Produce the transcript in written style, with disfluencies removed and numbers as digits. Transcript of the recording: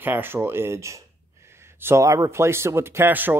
Castrol Edge. So I replaced it with the Castrol.